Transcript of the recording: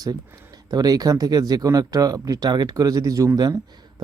তারপরে এখান থেকে যে কোনো একটা আপনি টার্গেট করে যদি জুম দেন।